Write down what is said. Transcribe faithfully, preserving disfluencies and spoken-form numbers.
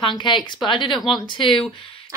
Pancakes, but I didn't want to.